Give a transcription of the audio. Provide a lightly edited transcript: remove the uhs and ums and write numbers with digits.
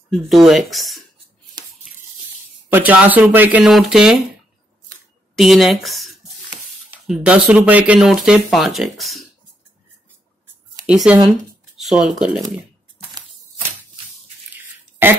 2x, 50 रुपए के note थे 3x, 10 रुपए के नोट थे 5x। इसे हम सॉल्व कर लेंगे।